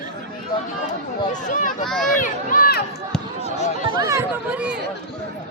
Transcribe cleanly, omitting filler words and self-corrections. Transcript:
Так.